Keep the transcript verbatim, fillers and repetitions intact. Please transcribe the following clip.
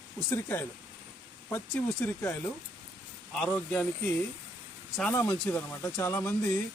ఉసిరికాయలు, పచ్చి ఉసిరికాయలు ఆరోగ్యానికి చాలా మంచిదన్నమాట. చాలామంది.